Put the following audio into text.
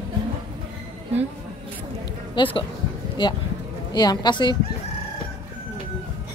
Let's go. Ya. Ya, makasih.